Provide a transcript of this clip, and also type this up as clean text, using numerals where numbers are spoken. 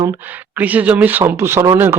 কৃষি জমি সম্প্রসারণের।